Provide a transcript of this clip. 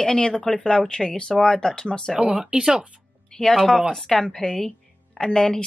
Any of the cauliflower cheese, so I had that to myself. Oh, he's off. He had half the scampi, and then he